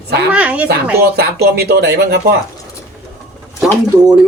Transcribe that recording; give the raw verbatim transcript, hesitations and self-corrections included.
สาม มันมาเฮ็ดจังได สามตัวสามตัวมีตัวไหนบ้างครับพ่อ สามตัวนี่